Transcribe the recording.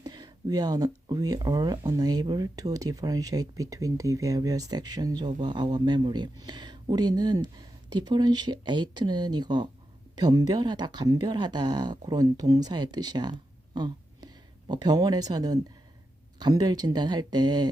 We are unable to differentiate between the various sections of our memory. 우리는 differentiate는 이거 변별하다, 감별하다 그런 동사의 뜻이야. 뭐 병원에서는 감별 진단할 때.